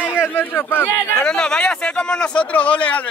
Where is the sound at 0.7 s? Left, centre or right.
Left.